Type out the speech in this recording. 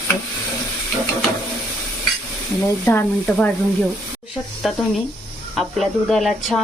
याला एक 10 मिनटं भाजून घेऊ शकता तुम्ही. आपल्या दुधाला छान.